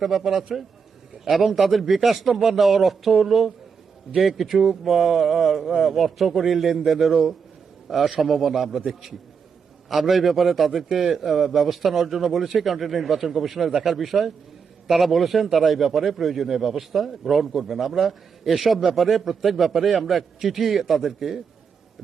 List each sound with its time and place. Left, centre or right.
0.0 s a man's voice: centre